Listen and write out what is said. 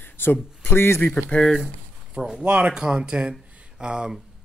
So please be prepared for a lot of content.